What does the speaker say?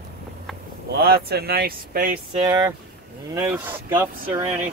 Lots of nice space there. No scuffs or anything.